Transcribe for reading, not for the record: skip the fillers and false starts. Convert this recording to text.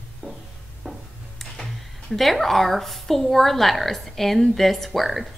There are 4 letters in this word.